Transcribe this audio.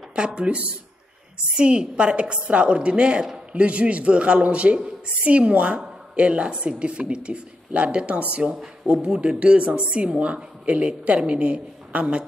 Pas plus. Si par extraordinaire, le juge veut rallonger, 6 mois, et là c'est définitif. La détention, au bout de 2 ans, 6 mois, elle est terminée en matière.